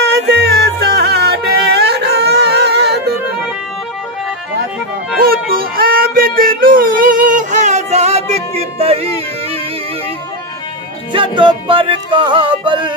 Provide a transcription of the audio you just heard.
साडे रात तू आबिद नू आजाद कीतई जदों पर काबल।